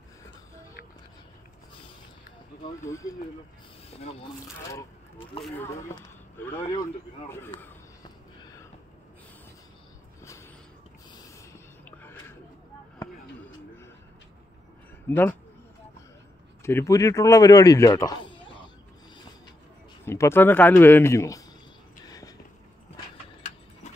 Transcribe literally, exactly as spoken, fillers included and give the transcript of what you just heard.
എന്താണ് ചെരുപ്പൂരിയിട്ടുള്ള പരിപാടി ഇല്ല കേട്ടോ. ഇപ്പം തന്നെ കാല് വേദനിക്കുന്നു.